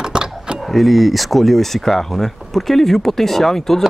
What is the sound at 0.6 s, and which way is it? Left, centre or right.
Speech, centre.